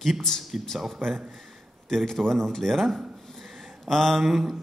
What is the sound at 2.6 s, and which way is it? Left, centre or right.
A man's voice, centre.